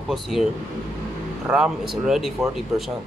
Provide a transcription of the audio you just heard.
Focus here. RAM is already 40%.